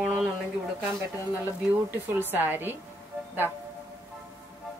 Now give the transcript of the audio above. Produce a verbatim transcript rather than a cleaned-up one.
പോകണമെന്നുണ്ടെങ്കിൽ ഉടുക്കാൻ പറ്റുന്ന നല്ല ബ്യൂട്ടിഫുൾ സാരി. ഇതാ.